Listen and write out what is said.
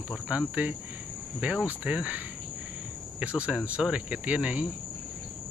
Importante, vea usted esos sensores que tiene ahí.